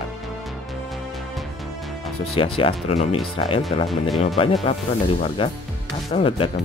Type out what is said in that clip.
Asosiasi Astronomi Israel telah menerima banyak laporan dari warga akan ledakan.